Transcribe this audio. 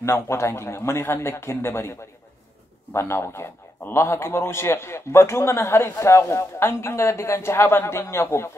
Nan xotankinga mani xanda ken dabari. Bannaxu ke. Allahu akbar, o Cheikh. Batu ŋa na hari taxu, an kinga da digan cahabanten ɲa ko.